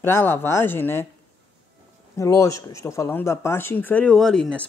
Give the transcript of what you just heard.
Para lavagem, né? Lógico, estou falando da parte inferior ali, nessa.